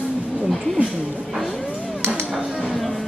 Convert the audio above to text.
엄청 맛있는데?